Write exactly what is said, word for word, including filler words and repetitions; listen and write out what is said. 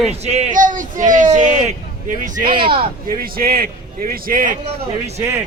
तेवीस एक, तेवीस एक, तेवीस एक, तेवीस एक, तेवीस एक, तेवीस एक.